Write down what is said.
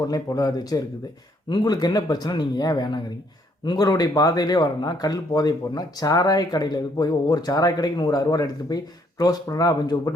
உடனே பொருளாதார இருக்குது. உங்களுக்கு என்ன பிரச்சனை? நீங்கள் ஏன் வேணாங்கிறீங்க? உங்களுடைய பாதையிலே வரணும்னா கல் போதை போடணும்னா சாராய கடையில் போய் ஒவ்வொரு சாராய கடைக்கு 100 அருவாள் எடுத்துகிட்டு போய் க்ளோஸ் பண்ணா அப்படின்னு சொல்லிட்டு.